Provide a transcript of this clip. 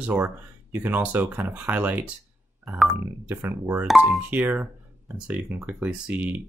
Or you can also kind of highlight different words in here, and so you can quickly see.